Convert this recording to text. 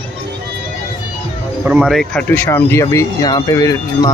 और हमारे खाटू श्याम जी अभी यहाँ पे विराजमान।